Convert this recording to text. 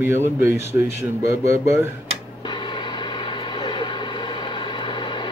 Island Bay Station. Bye, bye, bye.